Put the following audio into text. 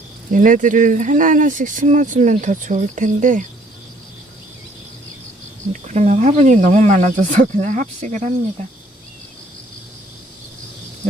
얘네들을 하나하나씩 심어주면 더 좋을 텐데 그러면 화분이 너무 많아져서 그냥 합식을 합니다.